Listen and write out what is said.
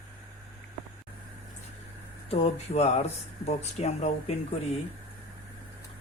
তো ভিউয়ার্স, বক্সটি আমরা ওপেন করি।